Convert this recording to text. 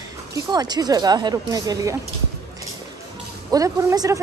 कीको अच्छी जगह है रुकने के लिए। उदयपुर में सिर्फ।